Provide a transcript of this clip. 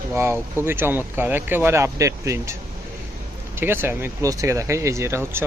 Wow, খুবই চমৎকার, একেবারে আপডেট প্রিন্ট। ঠিক আছে, আমি ক্লোজ থেকে দেখাই। এই যে এটা হচ্ছে।